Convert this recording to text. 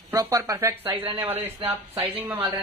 Proper perfect size रहने वाले, इसमें आप साइजिंग में माल।